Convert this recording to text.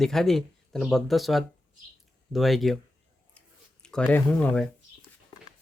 ખાધી તને બધો સ્વાદ ધોવાઈ ગયો. કરે હું હવે?